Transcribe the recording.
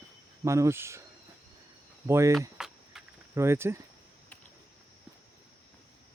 মানুষ ভয়ে রয়েছে।